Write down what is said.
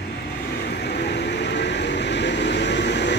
(no speech)